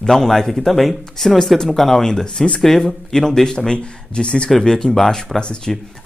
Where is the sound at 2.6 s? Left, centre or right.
Centre.